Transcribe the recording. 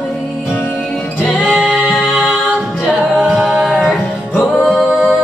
Down the dark. Oh.